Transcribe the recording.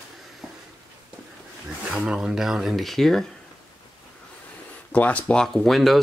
And coming on down into here. Glass block windows.